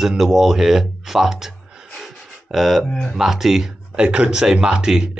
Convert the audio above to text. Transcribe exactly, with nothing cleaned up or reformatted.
In the wall here, fat. Uh, Yeah. Matty. It could say Matty.